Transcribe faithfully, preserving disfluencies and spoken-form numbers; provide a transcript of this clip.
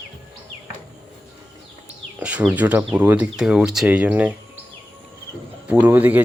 সূর্যটা পূর্ব দিক থেকে উঠছে, এই জন্যে পূর্ব দিকে।